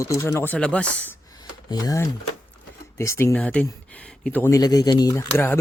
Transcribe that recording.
Utusan ako sa labas. Ayan. Testing natin. Dito ko nilagay kanina. Grabe.